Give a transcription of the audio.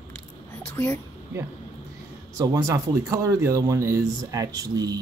That's weird. Yeah. So one's not fully colored, the other one is actually